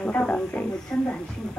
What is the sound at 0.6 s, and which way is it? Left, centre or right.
Speech, centre.